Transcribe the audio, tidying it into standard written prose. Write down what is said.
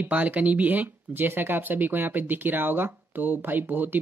Balcony भी है, जैसा कि आप सभी को यहाँ पे दिख ही रहा होगा। तो भाई बहुत ही।